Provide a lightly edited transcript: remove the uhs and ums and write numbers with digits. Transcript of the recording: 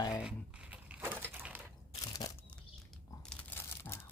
ง